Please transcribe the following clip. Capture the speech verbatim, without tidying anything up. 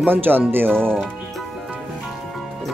먼저 안 돼요.